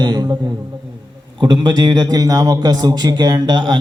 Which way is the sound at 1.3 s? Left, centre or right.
Right.